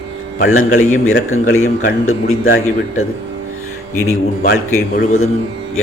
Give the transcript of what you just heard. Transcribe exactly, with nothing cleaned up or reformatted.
பள்ளங்களையும் இரக்கங்களையும் கண்டு முடிந்தாகிவிட்டது. இனி உன் வாழ்க்கை முழுவதும்.